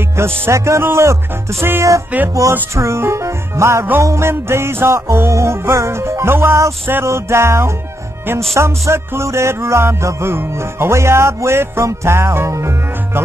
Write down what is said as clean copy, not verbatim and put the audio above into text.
A second look to see if it was true. My roaming days are over. No, I'll settle down in some secluded rendezvous, away out way from town. The